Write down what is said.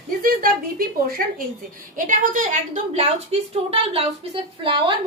This is the BP portion. এই যে এটা হচ্ছে একদম blouse piece, total blouse পিসের ফ্লাওয়ার।